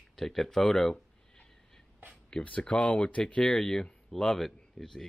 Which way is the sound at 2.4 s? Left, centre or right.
Left.